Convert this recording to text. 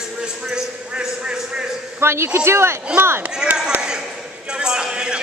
Come on, you can do it. Come on.